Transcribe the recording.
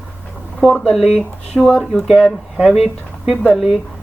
ಫೋರ್ದಲ್ಲಿ, "Sure, you can have it." ಫಿಫ್ತಲ್ಲಿ.